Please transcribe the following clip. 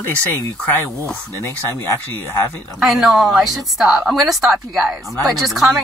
They say you cry wolf the next time you actually have it. I know, I should stop. I'm gonna stop you guys. But just comment.